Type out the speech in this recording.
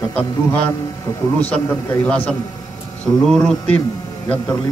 Ketanduhan, ketulusan dan keikhlasan seluruh tim yang terlibat.